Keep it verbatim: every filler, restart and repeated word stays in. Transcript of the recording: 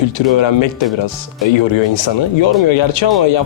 Kültürü öğrenmek de biraz e, yoruyor insanı. Yormuyor gerçi ama.